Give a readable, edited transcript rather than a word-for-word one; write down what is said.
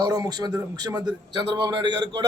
గౌరవ ముఖ్యమంత్రి చంద్రబాబు నాయుడు గారికి కూడా.